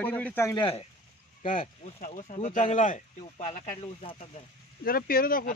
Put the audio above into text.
बिडी चांगली आहे काय? तू चांगला आहे. ते पाला काढलं, ऊस हातात धरा. जरा पेरू दाखव.